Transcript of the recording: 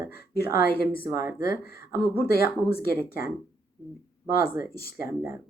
Bir ailemiz vardı. Ama burada yapmamız gereken bazı işlemler.